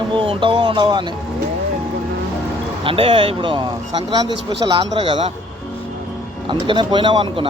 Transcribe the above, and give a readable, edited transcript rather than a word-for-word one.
నువ్వు ఉంటావో ఉండవో అని. అంటే ఇప్పుడు సంక్రాంతి స్పెషల్ ఆంధ్ర కదా, అందుకనే పోయినావు అనుకున్నా.